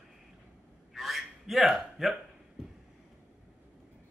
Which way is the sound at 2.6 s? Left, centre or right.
Centre.